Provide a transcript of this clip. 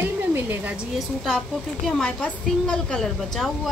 में मिलेगा जी ये सूट आपको, क्योंकि हमारे पास सिंगल कलर बचा हुआ।